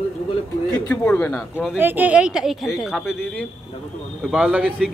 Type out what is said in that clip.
কিচ্ছু পড়বে না কোনোদিন। এইটা এইখানটায়। এই খাপে দিয়ে দিন, ওই বালদাকে।